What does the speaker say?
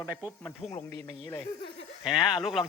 นไปปุ๊บมันพุ่งลงดินไปอย่างนี้เลย เห็นไหมอ่ะลูกลอง